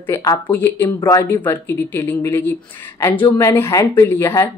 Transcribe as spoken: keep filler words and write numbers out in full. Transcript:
आपको ये embroidery work की डिटेलिंग मिलेगी। एंड जो मैंने हैंड पे लिया है।